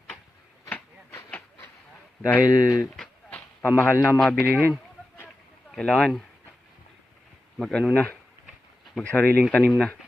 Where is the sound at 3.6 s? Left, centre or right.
Left.